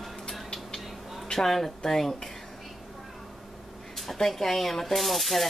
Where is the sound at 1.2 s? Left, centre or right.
Centre.